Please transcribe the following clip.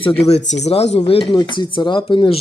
Це дивіться, зразу видно ці царапини.